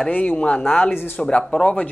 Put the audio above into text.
Farei uma análise sobre a prova de